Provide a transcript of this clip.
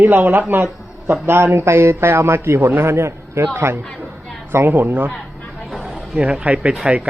นี่เรารับมาสัปดาห์หนึ่งไปเอามากี่หนนะฮะเนี่ยเทปไข่ สองหนเนาะ เนี่ยฮะไข่เป็ดไข่ไก่